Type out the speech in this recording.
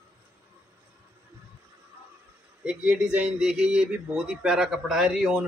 एक ये डिजाइन देखिए, ये भी बहुत ही प्यारा कपड़ा है, रियोन।